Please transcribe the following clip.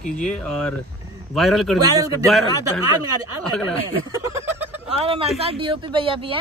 कीजिए और वायरल कर दीजिए, वायरल कर दीजिए, आग लगा दे, आग लगा दे। और हमारे साथ डीओपी भैया भी हैं।